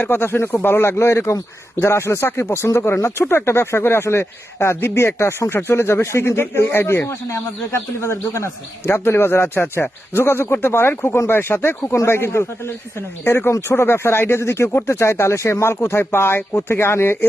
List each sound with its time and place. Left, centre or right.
0.0 s speech: left
8.9 s speech: left